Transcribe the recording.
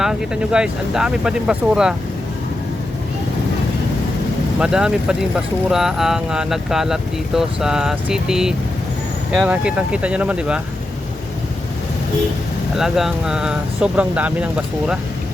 Nakikita nyo guys, ang dami pa din basura. Madami pa din basura ang nagkalat dito sa city. Kaya nakita-kita nyo naman, di ba? Talagang sobrang dami ng basura.